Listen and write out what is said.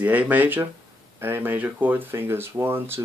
The A major chord, fingers 1, 2,